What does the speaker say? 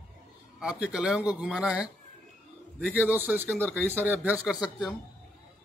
आपकी कलाइयों को घुमाना है। देखिए दोस्तों, इसके अंदर कई सारे अभ्यास कर सकते हैं हम।